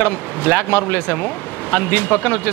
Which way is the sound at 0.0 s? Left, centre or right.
Left.